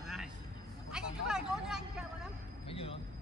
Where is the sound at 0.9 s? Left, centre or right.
Centre.